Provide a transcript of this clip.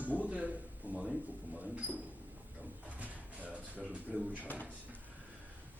Буде помаленьку, помаленьку, там, скажімо, прилучатися.